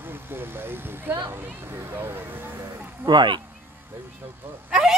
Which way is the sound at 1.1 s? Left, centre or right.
Right.